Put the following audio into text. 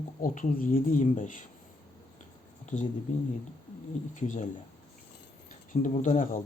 37 25. 37.250. Şimdi burada ne kaldı?